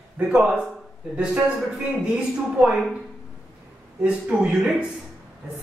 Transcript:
Because the distance between these 2 points is 2 units. And